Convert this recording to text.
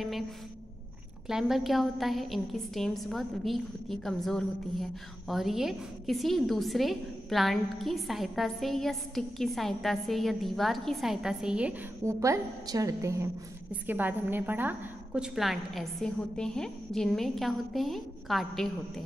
में। क्लाइंबर क्या होता है, इनकी स्टेम्स बहुत वीक होती है, कमज़ोर होती है और ये किसी दूसरे प्लांट की सहायता से या स्टिक की सहायता से या दीवार की सहायता से ये ऊपर चढ़ते हैं। इसके बाद हमने पढ़ा कुछ प्लांट ऐसे होते हैं जिनमें क्या होते हैं, कांटे होते हैं।